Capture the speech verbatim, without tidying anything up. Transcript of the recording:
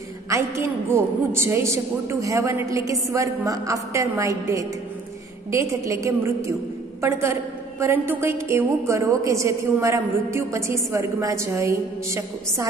I can go, હું જઈ શકું, ટુ હેવન એટલે કે સ્વર્ગમાં, after my death. Death એટલે કે મૃત્યુ. પણ કર પરંતુ કંઈક એવું કરો કે જેથી હું મારા મૃત્યુ પછી સ્વર્ગમાં જઈ શકું.